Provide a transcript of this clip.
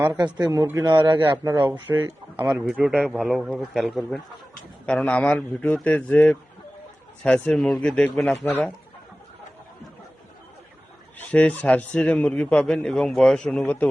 আমার কাছ থেকে মুরগি নেওয়ার আগে আপনারা অবশ্যই আমার ভিডিওটা ভালোভাবে খেয়াল করবেন, কারণ আমার ভিডিওতে যে সাইজের মুরগি দেখবেন আপনারা সেই সাইজের মুরগি পাবেন এবং বয়স অনুপাতে।